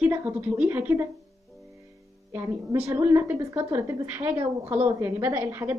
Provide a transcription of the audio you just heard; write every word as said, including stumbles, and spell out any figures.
كده هتطلقيها كده؟ يعني مش هنقول انها بتلبس كات ولا بتلبس حاجة وخلاص، يعني بدأ الحاجات.